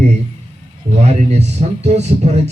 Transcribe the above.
వారిని సంతోషపరచి.